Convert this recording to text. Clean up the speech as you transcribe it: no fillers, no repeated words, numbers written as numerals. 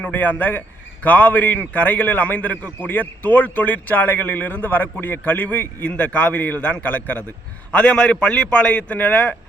அந்த காவிரியின் கரைகளில் அமைந்திருக்கக்கூடிய தோல் தொழிற்சாலைகளிலிருந்து வரக்கூடிய கழிவு இந்த காவிரியில் தான் கலக்கிறது. அதே மாதிரி பள்ளிப்பாளையத்தின